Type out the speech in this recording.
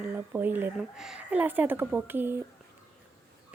പോയില്ലായിരുന്നു. Last അതൊക്കെ പോക്കി.